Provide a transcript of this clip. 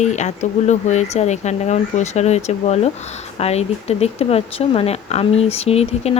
এতগুলো হয়েছে, আর এখানটা কেমন পরিষ্কার হয়েছে বলো। আর এই দিকটা দেখতে পাচ্ছ, মানে আমি সিঁড়ি থেকে।